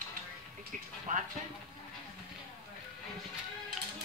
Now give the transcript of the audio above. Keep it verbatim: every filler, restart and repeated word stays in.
Think you just watching?